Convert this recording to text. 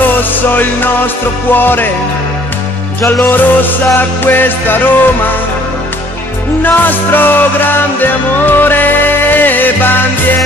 Rosso il nostro cuore, giallo-rossa questa Roma, nostro grande amore, bandiera.